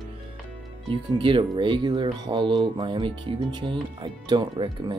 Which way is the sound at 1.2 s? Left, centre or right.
Centre.